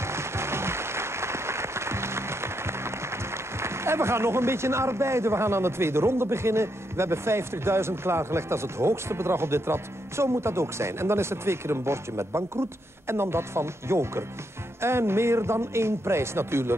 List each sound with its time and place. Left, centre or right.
0.0 s applause: right
14.8 s speech: right